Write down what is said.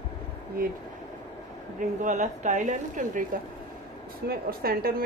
ये रिंग वाला स्टाइल है ना चुनरी का, इसमें और सेंटर में।